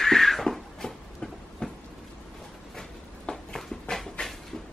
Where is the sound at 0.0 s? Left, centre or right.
Centre.